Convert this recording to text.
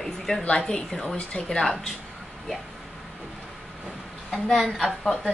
If you don't like it, you can always take it out. Yeah. And then I've got the